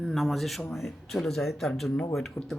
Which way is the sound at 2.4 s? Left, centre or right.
Left.